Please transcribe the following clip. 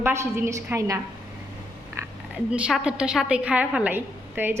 বাসি জিনিস খাই না, সাথেরটা সাথে খায়া ফেলাই। তো এই।